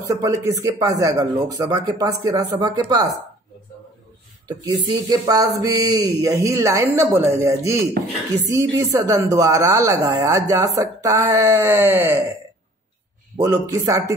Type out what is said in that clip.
सबसे पहले किसके पास जाएगा, लोकसभा के पास कि राज्यसभा के पास? तो किसी के पास भी, यही लाइन न बोला गया जी, किसी भी सदन द्वारा लगाया जा सकता है। बोलो किस आर्टिकल।